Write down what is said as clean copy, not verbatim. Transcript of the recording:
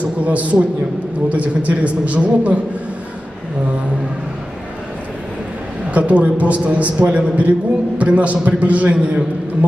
Около сотни вот этих интересных животных, которые просто спали на берегу. При нашем приближении.